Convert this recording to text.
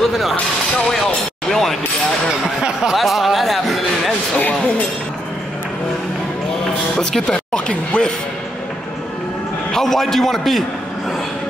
Live in Ohio. No, wait, oh, we don't want to do that. Never mind. Last time that happened, it didn't end so well. Let's get that fucking whiff. How wide do you want to be?